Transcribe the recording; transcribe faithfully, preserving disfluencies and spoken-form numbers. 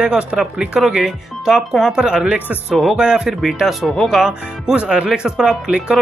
जाएगा, उस पर आप क्लिक करोगे तो आपको वहां पर early access show होगा या फिर बीटा शो होगा। उस अर्ली एक्सेस पर आप क्लिक करोगे।